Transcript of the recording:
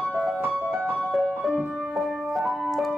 (no speech)